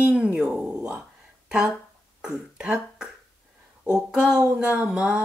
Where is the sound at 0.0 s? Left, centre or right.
Centre.